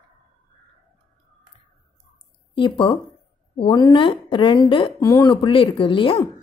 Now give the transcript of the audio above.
இப்போது 1 2 3 புள்ளி இருக்குது இல்லையா?